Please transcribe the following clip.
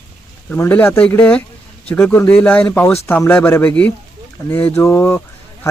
तर मंडळी, आता इकडे चिखल करून दिलेला आहे आणि पाऊस थांबला आहे बऱ्यापैकी आणि जो.